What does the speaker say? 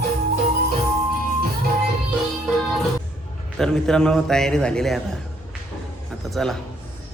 तर मित्रांनो, तयारी झालेली आहे आता. आता चला.